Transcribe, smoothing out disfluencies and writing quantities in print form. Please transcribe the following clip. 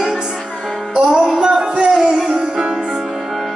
On my face.